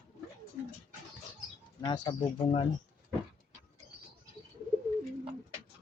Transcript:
Nasa bubungan.